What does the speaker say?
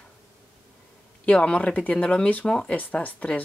Y vamos repitiendo lo mismo estas tres